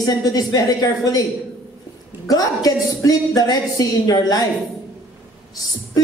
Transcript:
Listen to this very carefully. God can split the Red Sea in your life. Split.